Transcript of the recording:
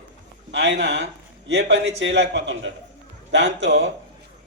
ఆయన ఏ పని చేయలేకపోతుంటాడు. దాంతో.